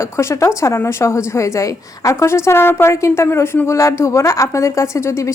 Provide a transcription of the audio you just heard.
খোসাটাও ছাড়ানো সহজ হয়ে যায়। আর খোসা ছাড়ানোর পরে কিন্তু আমি রসুনগুলো আর ধুবো না। আপনাদের কাছে যদি